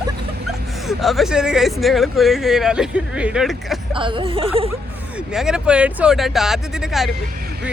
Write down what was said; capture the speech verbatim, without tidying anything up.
അപ്പൊ ശരി ഗൈസ്, ഞങ്ങൾ കുളി കഴിഞ്ഞാല് വീഡിയോ എടുക്കാം. അതെ. ഞാൻ അങ്ങനെ പേടിച്ചോടാട്ടോ ആദ്യത്തിന്റെ കാര്യം.